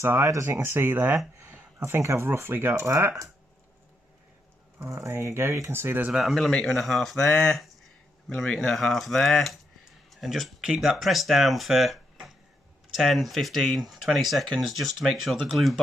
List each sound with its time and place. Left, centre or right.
0.0 s speech: right
0.3 s speech: right
0.6 s speech: right
1.4 s speech: right
2.7 s speech: right
4.8 s speech: right
6.1 s speech: centre
6.5 s a man's voice: centre
10.6 s speech: centre